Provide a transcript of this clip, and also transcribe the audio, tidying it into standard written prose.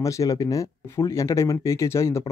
Commercial அப்படின்னு full entertainment பேக்கேஜாக இந்த படம்.